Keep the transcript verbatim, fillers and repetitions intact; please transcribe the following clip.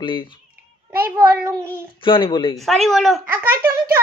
Please. नहीं बोलूंगी। क्यों नहीं बोलेगी? सॉरी बोलो। अगर तुम।